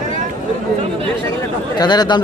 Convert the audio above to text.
চাচারের দাম।